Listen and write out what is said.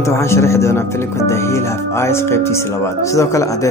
Waxaan sharaxi doonaa filimka The Hills Have Eyes qaybtiisa labaad. Sidoo kale hadday.